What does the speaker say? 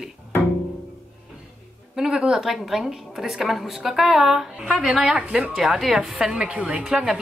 Men nu vil jeg gå ud og drikke en drink, for det skal man huske at gøre. Hej venner, jeg har glemt jer, det er jeg fandme ked af. Klokken er